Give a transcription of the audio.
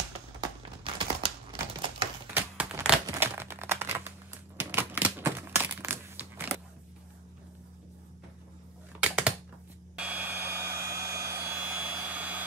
(no speech)